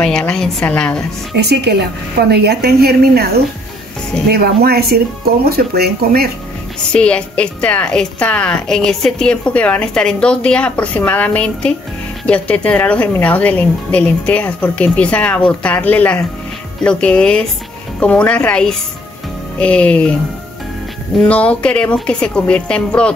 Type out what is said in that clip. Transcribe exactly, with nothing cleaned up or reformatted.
Las ensaladas. Es decir, que la, cuando ya estén germinados, sí, les vamos a decir cómo se pueden comer. Sí, esta, esta, en este tiempo que van a estar, en dos días aproximadamente, ya usted tendrá los germinados de, de lentejas, porque empiezan a brotarle la, lo que es como una raíz. Eh, no queremos que se convierta en brote.